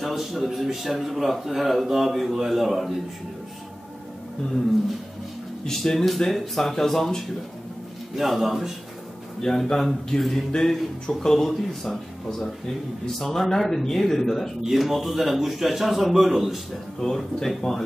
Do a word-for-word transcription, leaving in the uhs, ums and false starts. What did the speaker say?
Çalışınca da bizim işlerimizi bıraktı. Herhalde daha büyük olaylar var diye düşünüyoruz. Hmm. İşleriniz de sanki azalmış gibi. Ne azalmış? Yani ben girdiğimde çok kalabalık değildi sanki pazar. Ne bileyim. İnsanlar nerede? Niye evlerindeler? yirmi otuz tane kuşçu açarsan böyle olur işte. Doğru. Tek mahalle.